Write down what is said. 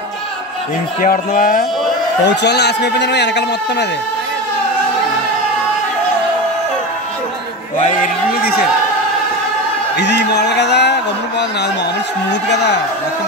ఇంకేడుతున్నావా? Pouch వల్ల నాశనం అయిపోయింది వెనకాల మొత్తం. అది ఎడిటింగ్ తీసారు. ఇది ఈ మోడల్ కదా, గమ్మున పోదు. నాది మామూలు స్మూత్ కదా మొత్తం.